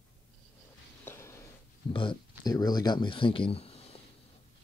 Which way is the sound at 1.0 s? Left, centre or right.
Centre.